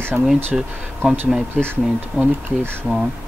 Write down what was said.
I'm going to come to my placement, only place one.